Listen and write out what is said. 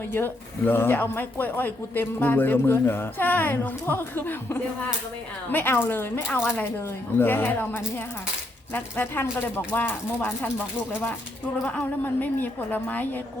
เยอะ เหรอ กูจะเอาไม้กล้วยอ้อยกูเต็มบ้าน กูรวยกว่า เต็มเลย มึงเหรอ ใช่หลวงพ่อคือแบบ เสื้อผ้าก็ไม่เอา ไม่เอาเลยไม่เอาอะไรเลย เหรอ แค่ให้เรามาเนี่ยค่ะ และท่านก็เลยบอกว่าเมื่อวานท่านบอกลูกเลยว่า ลูกเลยว่าเอาแล้วมันไม่มีผลไม้ยายก